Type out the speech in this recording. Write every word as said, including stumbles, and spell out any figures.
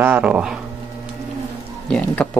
Yan, kapo.